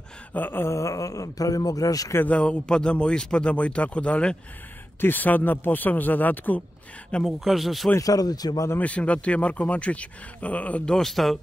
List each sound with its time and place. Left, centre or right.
0.3 s speech: left
0.7 s speech: left
2.2 s a man's voice: left
5.0 s speech: left
7.2 s speech: centre
8.0 s speech: left
8.7 s a man's voice: left
10.9 s speech: centre